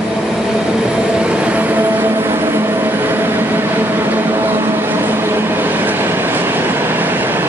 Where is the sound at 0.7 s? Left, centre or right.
Centre.